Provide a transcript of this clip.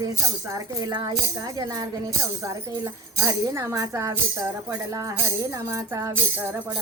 संसार केला, एका जनार्दनी संसार केला. हरिनामाचा विसर पडला, हरिनामाचा विसर पडला.